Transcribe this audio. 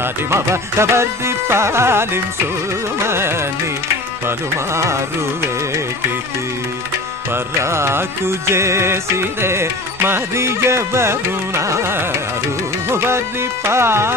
రి మ ప the పరి పాలింసుమని పలుమారు వేటితి పరాకు చేసిరే మరి ఎవరు నారు వరి.